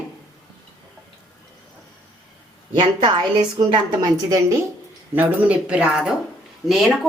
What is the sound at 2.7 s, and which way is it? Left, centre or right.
A woman's voice, right.